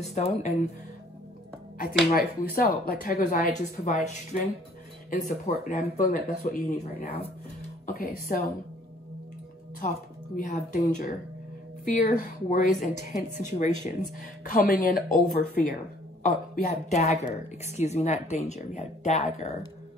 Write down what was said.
Stone, and I think rightfully so. Like Tiger's Eye just provides strength and support, and I'm feeling that that's what you need right now. Okay, so top, we have danger. Fear, worries, and tense situations coming in over fear. Oh, we have dagger, excuse me, not danger. We have dagger.